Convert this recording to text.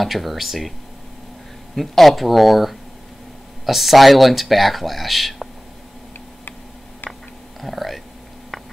Controversy. An uproar. A silent backlash. All right.